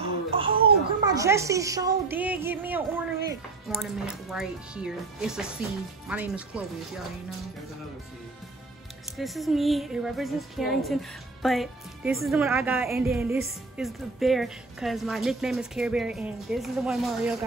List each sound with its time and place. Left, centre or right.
0.0 s a sound: centre
1.0 s a woman's voice: centre
9.1 s speech: centre